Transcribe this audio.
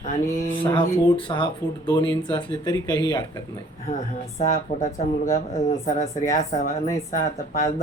आणि 6 फूट, 6 फूट 2 इंच असले तरी काही हरकत नाही. हां, 6 फुटाचा मुलगा सरासरी असावा. नाही 6 तर 5.